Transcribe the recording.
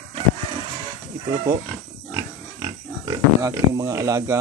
Ito po ang aking mga alaga.